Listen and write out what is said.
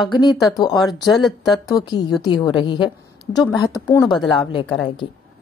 अग्नि तत्व और जल तत्व की युति हो रही है, जो महत्वपूर्ण बदलाव लेकर आएगी।